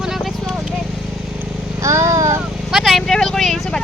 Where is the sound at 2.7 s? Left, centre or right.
Centre.